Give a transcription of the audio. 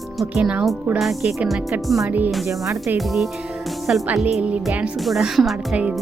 Okay, ನಾವು ಕೂಡ ಕೇಕನ್ನು cut ಮಾಡಿ ಎಂಜಾಯ್ ಮಾಡ್ತಾಯಿದ್ವಿ. ಸ್ವಲ್ಪ ಅಲ್ಲಿ ಇಲ್ಲಿ ಡ್ಯಾನ್ಸ್ ಕೂಡ ಮಾಡ್ತಾಯಿದ್ವಿ.